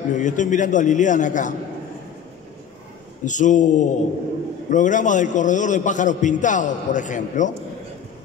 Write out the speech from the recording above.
Yo estoy mirando a Liliana acá, en su programa del Corredor de Pájaros Pintados, por ejemplo.